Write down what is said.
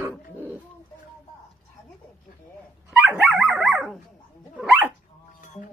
상황 때마다 자기들끼리의 만들어.